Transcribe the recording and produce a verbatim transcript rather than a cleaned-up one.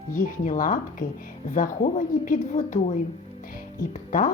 Їхні лапки заховані під водою, і птах.